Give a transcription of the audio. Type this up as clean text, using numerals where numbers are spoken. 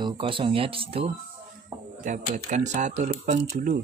Kosong ya di situ. Kita buatkan satu lubang dulu.